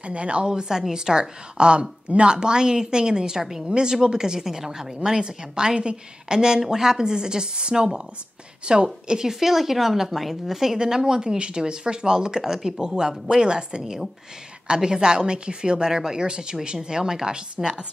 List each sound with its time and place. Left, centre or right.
0.0 s a woman's voice: right
0.5 s a woman's voice: centre
12.8 s a woman's voice: centre